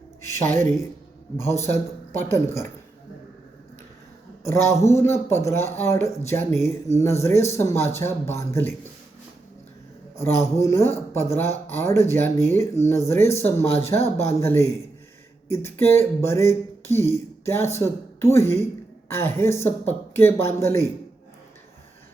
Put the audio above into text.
शायरी भाऊसाहेब पाटणकर. राहून पदराआड ज्याने नजरेस माझ्या बांधले, राहून पदराआड ज्याने नजरेस माझ्या बांधले, इतके बरे की त्यास तूही आहेस पक्के बांधले.